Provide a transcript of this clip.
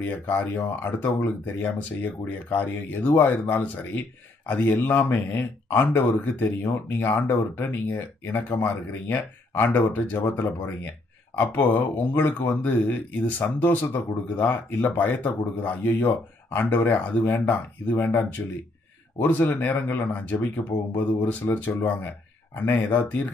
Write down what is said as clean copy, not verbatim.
காரியம், அடுத்தவங்களுக்கு தெரியாமல் செய்யக்கூடிய காரியம் எதுவாக இருந்தாலும் சரி, அது எல்லாமே ஆண்டவருக்கு தெரியும். நீங்கள் ஆண்டவர்கிட்ட நீங்கள் இணக்கமாக இருக்கிறீங்க, ஆண்டவர்கிட்ட ஜெபத்தில் போகிறீங்க. அப்போது உங்களுக்கு வந்து இது சந்தோஷத்தை கொடுக்குதா இல்லை பயத்தை கொடுக்குதா? ஐயோ ஆண்டவரே அது வேண்டாம் இது வேண்டாம்னு சொல்லி. ஒரு சில நேரங்களில் நான் ஜெபிக்க போகும்போது ஒரு சிலர் சொல்லுவாங்க, அண்ணே ஏதாவது தீர்க்க